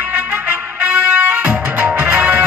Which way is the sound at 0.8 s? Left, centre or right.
Right.